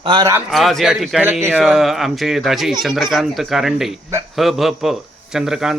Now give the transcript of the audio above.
आज या ठिकाणी आमचे दाजी चंद्रकांत कारंडे, ह भ प चंद्रकांत.